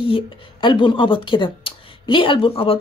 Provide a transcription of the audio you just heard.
قلبه انقبض كده. ليه قلبه انقبض؟